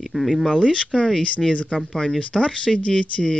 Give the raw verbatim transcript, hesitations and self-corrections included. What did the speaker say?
И малышка, и с ней за компанию старшие дети.